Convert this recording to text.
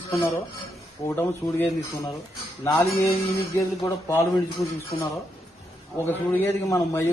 తీసుకున్నారు, ఒకటేమో సూడి గేదె తీసుకున్నారు. 4 8 గేదెలు కూడా పాలు విడుచుకుని తీసుకున్నారు. ఒక సూడి గేదెకి మనం.